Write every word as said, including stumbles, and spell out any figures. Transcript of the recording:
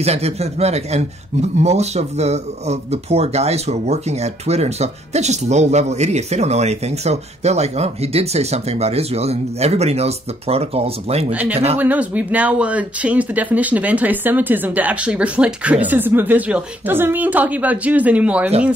Anti-Semitic, and most of the of the poor guys who are working at Twitter and stuff, they're just low-level idiots. They don't know anything. So they're like, oh, he did say something about Israel, and everybody knows the protocols of language. And everyone knows we've now uh, changed the definition of anti-Semitism to actually reflect criticism yeah. of Israel. It doesn't yeah. mean talking about Jews anymore. It yeah. means